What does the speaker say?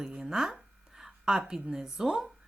А під низом.